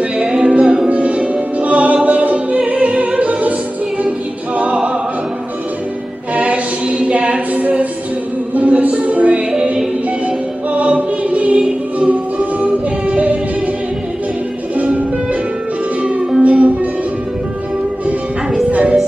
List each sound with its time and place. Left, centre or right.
0.2 s music: right
3.3 s opera: right
6.3 s music: right
10.8 s choir: right
12.1 s music: right
16.0 s music: right
18.0 s music: right